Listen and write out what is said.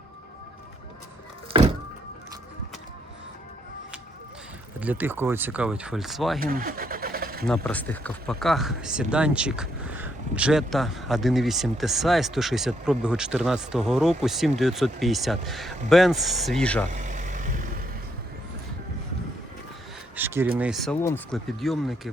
Для тих, кого цікавить Volkswagen, на простих ковпаках, седанчик, Jetta 1.8 TSI, 160 пробігу 2014 року, 7950. Benz свіжа. Шкіряний салон, склопідйомники.